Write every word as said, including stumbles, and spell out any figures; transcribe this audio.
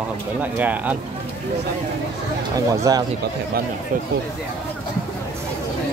Hầm với lại gà ăn. Hay ngoài ra thì có thể ban nhỏ phơi khô.